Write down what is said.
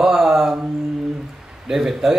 David tới.